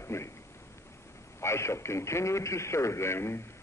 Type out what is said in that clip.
Me. I shall continue to serve them.